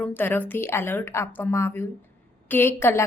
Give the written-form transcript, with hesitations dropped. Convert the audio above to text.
Room તરફથી alert આપવામાં આવ્યું કે એક કલાક.